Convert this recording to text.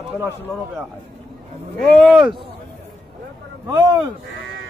بلاش الا ربع يا حاج. بص بص.